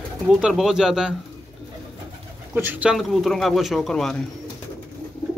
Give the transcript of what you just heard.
कबूतर बहुत ज़्यादा है, कुछ चंद कबूतरों का आपको शौक करवा रहे हैं।